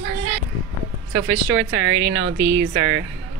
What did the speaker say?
So for shorts, I already know these are